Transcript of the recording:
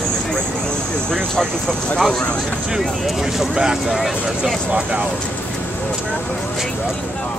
We're going to talk to a couple of costumes here too when we come back in our 7 o'clock hour.